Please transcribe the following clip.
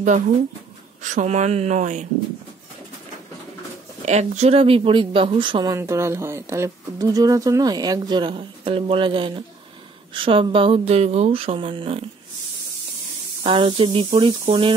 বাহু সমান নয়, একজোড়া বিপরীত বাহু সমান্তরাল হয়, তাহলে দুজোড়া তো নয়, এক জোড়া হয়, তাহলে বলা যায় না। সব বাহুর দৈর্ঘ্যও সমান নয়। আর হচ্ছে বিপরীত কোণের।